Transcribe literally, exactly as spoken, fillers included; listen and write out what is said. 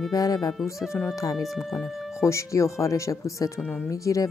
می‌بره و پوستتون رو تمیز می‌کنه، خشکی و خارش پوستتون رو می‌گیره.